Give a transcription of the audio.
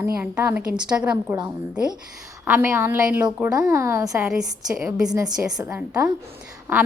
అంట. ఆమెకి ఇన్స్టాగ్రామ్ కూడా ఉంది. ఆమె ఆన్లైన్లో కూడా శారీస్ బిజినెస్ చేస్తుందంట.